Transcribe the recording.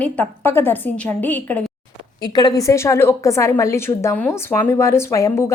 తప్పక దర్శించండి. ఇక్కడ విశేషాలు ఒక్కసారి మళ్ళీ చూద్దాము. స్వామివారు స్వయంభూగా.